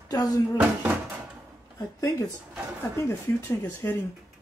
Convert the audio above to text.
Doesn't really, I think the fuel tank is hitting.